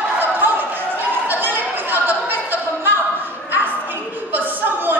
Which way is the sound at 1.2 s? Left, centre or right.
Right.